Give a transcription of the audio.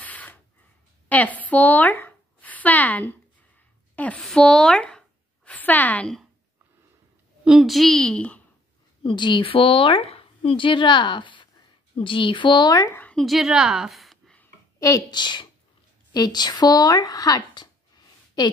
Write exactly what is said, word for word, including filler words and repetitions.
F for fan. F for fan. G. G for giraffe. G for giraffe. H. H for hut.